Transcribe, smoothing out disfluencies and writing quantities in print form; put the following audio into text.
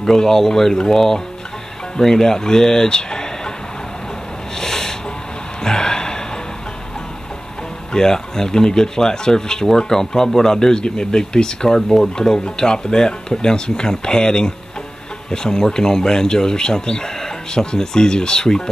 Goes all the way to the wall. Bring it out to the edge. Yeah, that'll give me a good flat surface to work on. Probably what I'll do is get me a big piece of cardboard and put over the top of that, put down some kind of padding if I'm working on banjos or something, something that's easy to sweep.